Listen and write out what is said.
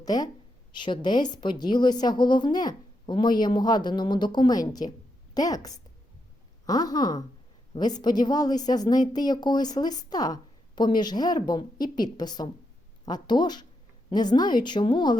Те, що десь поділося головне в моєму гаданому документі – текст. Ага, ви сподівалися знайти якогось листа поміж гербом і підписом. А тож, не знаю чому, але